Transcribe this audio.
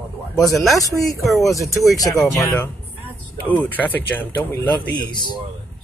Was it last week or was it 2 weeks ago, Armando? Ooh, traffic jam. Don't we love these?